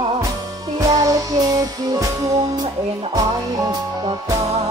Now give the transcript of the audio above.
Jälkeesi sun en ainuttakaan.